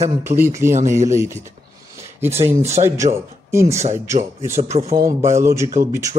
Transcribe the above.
Completely annihilated. It's an inside job. Inside job. It's a profound biological betrayal.